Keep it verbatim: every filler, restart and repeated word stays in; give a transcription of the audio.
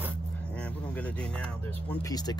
And what I'm gonna do now, there's one piece that